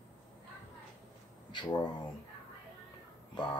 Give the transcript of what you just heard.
Drawn by.